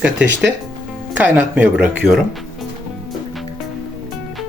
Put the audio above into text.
Ateşte kaynatmaya bırakıyorum.